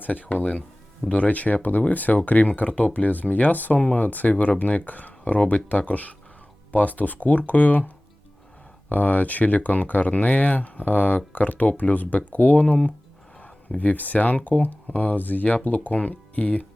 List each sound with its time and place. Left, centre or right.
0.0 s speech: left
15.4 s speech: left